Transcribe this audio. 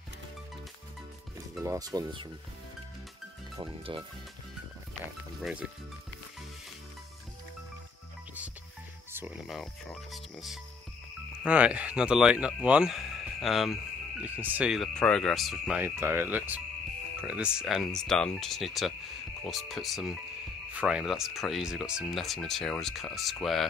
These are the last ones from Pond at Pond Rosie. Just sorting them out for our customers. Right, another late one. You can see the progress we've made though. It looks pretty, this end's done. Just need to, of course, put some frame, but that's pretty easy. We've got some netting material, just cut a square.